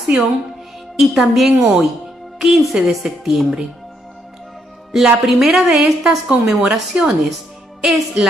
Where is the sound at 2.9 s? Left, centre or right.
Centre.